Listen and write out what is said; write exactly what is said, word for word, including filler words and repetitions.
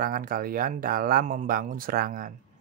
Kalian dalam membangun serangan.